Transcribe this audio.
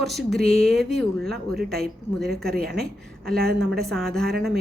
കുറച്ച് ഗ്രേവി ഉള്ള ഒരു ടൈപ്പ് മുതിരക്കറിയാണ്. അല്ലാതെ നമ്മുടെ സാധാരണ.